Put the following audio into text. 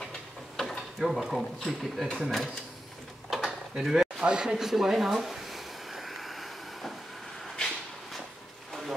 Jobbarkompis fick ett sms. Är du? I take it away now.